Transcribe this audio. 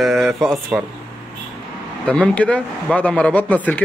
في أصفر. تمام كده. بعد ما ربطنا السلكين.